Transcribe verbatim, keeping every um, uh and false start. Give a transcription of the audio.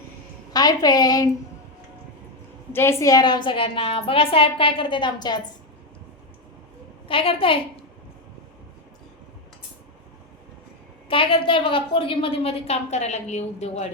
Hi friend, जय सियाराम सगळ्यांना. बघा साहेब काय करतात आमच्याच. काय करताय, काय करताय बघा. पोरगी मध्ये मध्ये काम करायला लागली उद्योगवाडी.